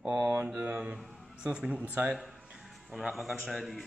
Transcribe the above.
Und 5 Minuten Zeit und dann hat man ganz schnell die